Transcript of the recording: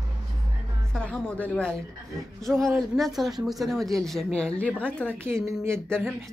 صراحة موديل واعر. جوهره البنات راه في المتناول ديال الجميع، اللي بغات راه كاين من 100 درهم.